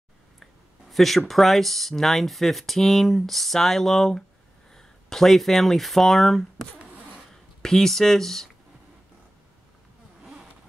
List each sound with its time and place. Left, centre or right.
0.4 s speech: centre